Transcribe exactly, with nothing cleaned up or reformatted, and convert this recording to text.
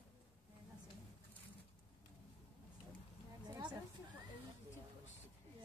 Yeah, that's it. So that was easy to push.